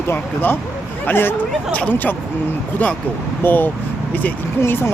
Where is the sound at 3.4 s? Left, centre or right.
Left.